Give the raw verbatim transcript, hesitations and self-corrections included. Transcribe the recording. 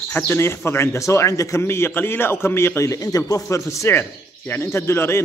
حتى انه يحفظ عنده، سواء عنده كمية قليله أو كمية قليله، انت بتوفر في السعر. يعني انت الدولارين.